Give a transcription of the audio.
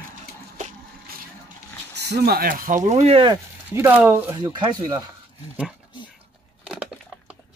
是嘛？哎呀，好不容易遇到有开水了。